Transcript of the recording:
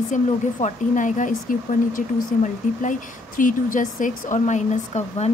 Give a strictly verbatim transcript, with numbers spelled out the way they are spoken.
हम लोगे फोर्टीन आएगा, इसके ऊपर नीचे टू से multiply, three to just six और माइनस का वन।